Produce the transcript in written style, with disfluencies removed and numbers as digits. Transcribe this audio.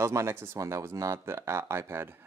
That was my Nexus One. That was not the iPad.